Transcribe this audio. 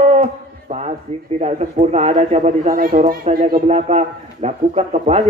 Passing tidak sempurna, ada siapa di sana, sorong saja ke belakang, lakukan kembali.